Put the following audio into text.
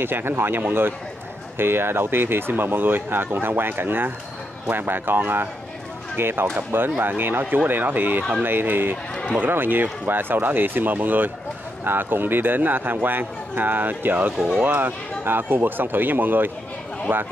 Nha Trang, Khánh Hòa nha mọi người. Thì đầu tiên thì xin mời mọi người cùng tham quan cảnh quan bà con ghe tàu cập bến và nghe nói chú ở đây nói thì hôm nay thì mực rất là nhiều. Và sau đó thì xin mời mọi người cùng đi đến tham quan chợ của khu vực sông Thủy nha mọi người. Và.